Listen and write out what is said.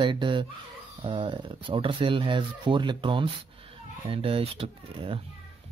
Outer shell has 4 electrons and.